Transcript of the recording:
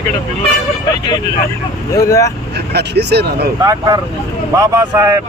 Doctor Babasaheb.